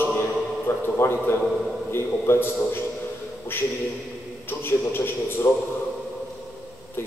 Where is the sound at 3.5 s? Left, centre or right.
Left.